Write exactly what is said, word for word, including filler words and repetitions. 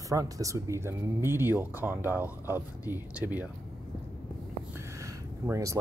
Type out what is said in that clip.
Front, this would be the medial condyle of the tibia. Bring his